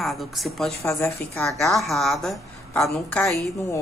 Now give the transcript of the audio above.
O que você pode fazer é ficar agarrada para não cair no